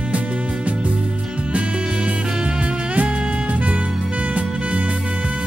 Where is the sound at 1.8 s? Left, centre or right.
Right.